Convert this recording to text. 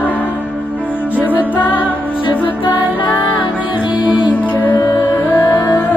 Je veux pas l'Amérique.